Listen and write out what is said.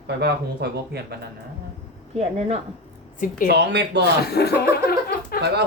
ข่อยว่าหูข่อยบ่เพี้ยนปานนั้นนะ เพี้ยนเลยเนาะ 11 2 เม็ดบ่ ข่อยว่า